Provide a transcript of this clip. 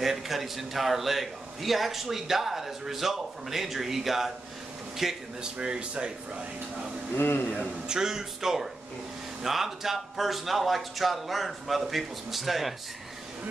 They had to cut his entire leg off. He actually died as a result from an injury he got from kicking this very safe right here. Yeah. True story. Now, I'm the type of person I like to try to learn from other people's mistakes.